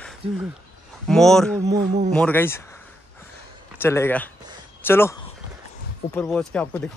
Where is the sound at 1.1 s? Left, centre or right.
Centre.